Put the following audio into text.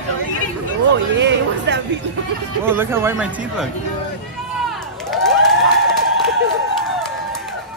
Oh yeah, what's that beat? Whoa, look how white my teeth look.